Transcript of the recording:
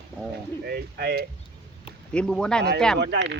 โอ้ ไอ้ ทีมอุบลได้หนึ่งแต้ม อุบลได้หนึ่ง